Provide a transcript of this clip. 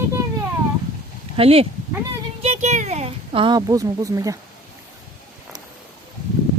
Evi. Halil. Anne örümcek evi. Aa, bozma bozma, gel.